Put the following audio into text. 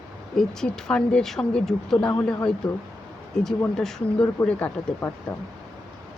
এই চিটফান্ডের সঙ্গে যুক্ত না হলে হয়তো এই জীবনটা সুন্দর করে কাটাতে পারতাম।